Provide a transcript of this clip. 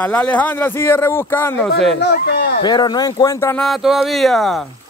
La Alejandra sigue rebuscándose, pero no encuentra nada todavía.